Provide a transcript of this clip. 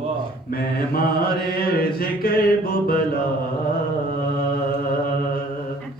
मैं मारे अर्ज़ करबो बला।